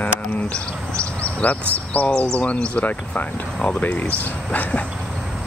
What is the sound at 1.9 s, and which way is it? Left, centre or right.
Speech, left.